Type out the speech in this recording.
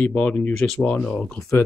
Keyboard and use this one, or go further.